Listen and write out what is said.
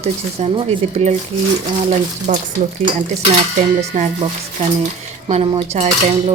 వచ్చేసాను. ఇది పిల్లలకి లంచ్ బాక్స్లోకి, అంటే స్నాక్ టైంలో స్నాక్ బాక్స్ కానీ, మనము చాయ్ టైంలో.